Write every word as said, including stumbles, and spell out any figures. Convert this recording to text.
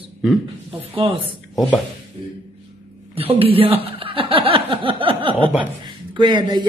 Hmm? Of course. Oba. No nginya. Oba. Kwĩendagia.